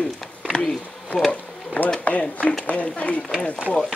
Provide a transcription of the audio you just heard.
2, 3, 4. 1 and 2 and 3 and 4.